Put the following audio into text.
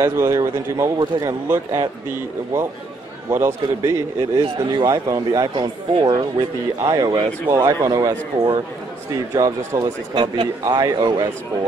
Guys, Will here with IntoMobile. We're taking a look at the, well, what else could it be? It is the new iPhone, the iPhone 4 with the iOS, well, iPhone OS 4. Steve Jobs just told us it's called the iOS 4.